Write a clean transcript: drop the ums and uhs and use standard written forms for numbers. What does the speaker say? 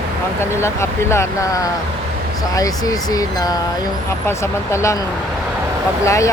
Ang kanilang apila na sa ICC na yung pansamantalang paglaya.